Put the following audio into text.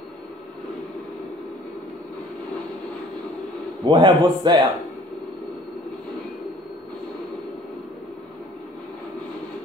Woher wusste er?